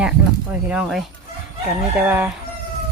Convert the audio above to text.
ยากเนาะพ่อแม่พี่น้องเอ้ย ก็มีแต่ว่า